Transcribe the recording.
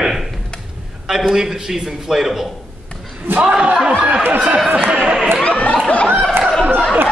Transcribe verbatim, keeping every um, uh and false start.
I believe that she's inflatable. Oh!